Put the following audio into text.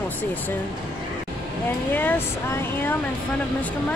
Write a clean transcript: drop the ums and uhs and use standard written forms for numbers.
We'll see you soon. And yes, I am in front of Mr.